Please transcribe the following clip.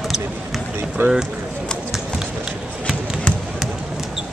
Brick.